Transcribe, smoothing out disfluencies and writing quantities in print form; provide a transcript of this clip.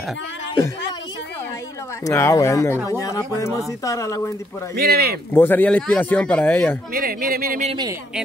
Ah, bueno. Mañana podemos citar a la Wendy por ahí. Mire, mire. Vos serías la inspiración para ella. Mire, mire, mire, mire, mire.